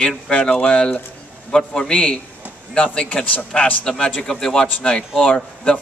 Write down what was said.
In Pennewell. But for me, nothing can surpass the magic of the Watch Night or the